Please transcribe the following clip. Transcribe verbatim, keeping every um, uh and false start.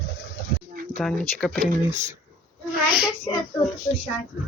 Данечка приніс. Знаєте, що тут тушать?